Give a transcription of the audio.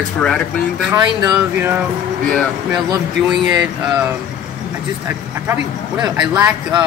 Sporadically and things? Kind of, you know. Yeah. I mean, I love doing it. I probably, I lack.